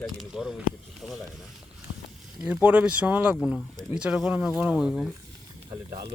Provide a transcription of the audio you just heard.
গরম হইতে একটু সময় লাগে না। এরপরে বেশি সময় লাগবো না, ইটাটা গরমে গরম হইব। খালি ডাল।